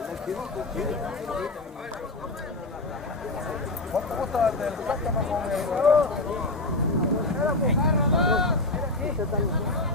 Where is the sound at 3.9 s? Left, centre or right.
Centre.